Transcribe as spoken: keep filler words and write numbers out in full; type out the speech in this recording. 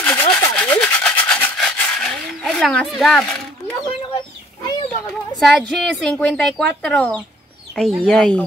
Ay lang asgab. Sa G, fifty-four. Ay, ay.